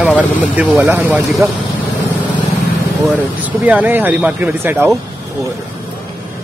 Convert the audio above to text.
हमारा मंदिर वो वाला हनुमान जी का। और जिसको भी आना है हरी मार्केट वाली साइड आओ। और।